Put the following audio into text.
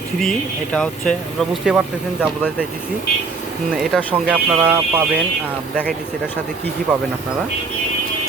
3, এটা হচ্ছে আপনারা বুঝতে পারতেছেন যা বোঝাতে চাইতেছি। এটার সঙ্গে আপনারা পাবেন, দেখাইতেছি এটার সাথে কি কি পাবেন আপনারা।